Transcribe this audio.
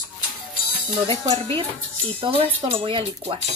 Lo dejo hervir y todo esto lo voy a licuar.